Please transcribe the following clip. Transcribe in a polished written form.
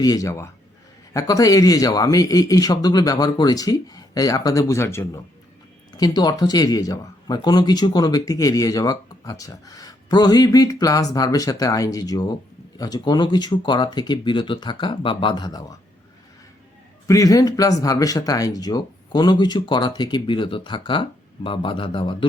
এড়িয়ে যাওয়া, এক কথায় এড়িয়ে যাওয়া। আমি এই এই শব্দগুলো ব্যবহার করেছি এই আপনাদের বোঝার জন্য, কিন্তু অর্থ হচ্ছে এড়িয়ে যাওয়া, মানে কোনো কিছু কোনো ব্যক্তিকে এড়িয়ে যাওয়া। আচ্ছা, প্রহিবিট প্লাস ভার্বের সাথে আইএনজি যোগ হচ্ছে কোনো কিছু করা থেকে বিরত থাকা বা বাধা দেওয়া। প্রিভেন্ট প্লাস ভার্বের সাথে আইএনজি যোগ, কোনো কিছু করা থেকে বিরত থাকা বা বাধা দেওয়া।